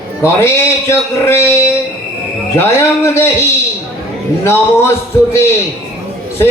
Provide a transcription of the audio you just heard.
করে চক্রে জয়ং দেহি নমস্তুতে।